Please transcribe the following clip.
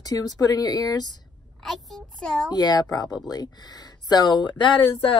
Tubes put in your ears? I think so. Yeah, probably. So that is